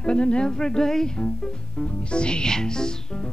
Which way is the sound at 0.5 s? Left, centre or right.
Centre.